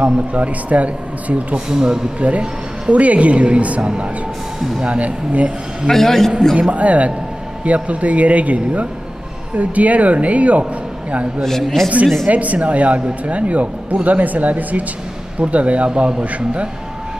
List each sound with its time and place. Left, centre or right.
0.0 s speech: right
1.7 s speech: centre
2.1 s speech: right
5.9 s a man's voice: centre
6.7 s speech: right
11.4 s a man's voice: centre
12.3 s speech: right